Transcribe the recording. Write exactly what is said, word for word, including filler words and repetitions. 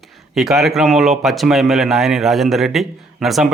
ఈ కార్యక్రమంలో పశ్చిమ ఎమ్మెల్యే నాయిని రాజేందర్ రెడ్డి, నర్సంపేట.